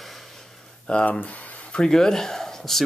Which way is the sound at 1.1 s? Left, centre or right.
Left.